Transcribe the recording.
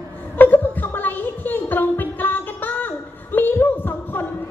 มันก็ต้องทำอะไรให้เที่ยงตรงเป็นกลางกันบ้าง มีลูกสองคน